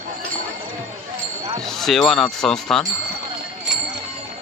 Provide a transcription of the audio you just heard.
Sevanath Sansthan.